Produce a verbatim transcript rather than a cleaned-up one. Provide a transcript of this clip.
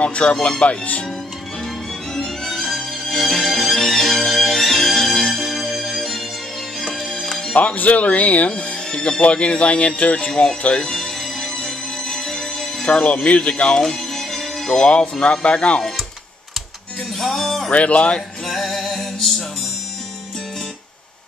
On treble and bass. Auxiliary in, you can plug anything into it you want to. Turn a little music on, go off and right back on. Red light.